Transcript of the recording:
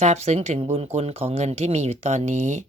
ซาบซึ้งถึงบุญคุณของเงินที่มีอยู่ตอนนี้